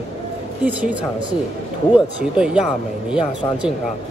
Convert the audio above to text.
第七场是土耳其对亚美尼亚双进啊。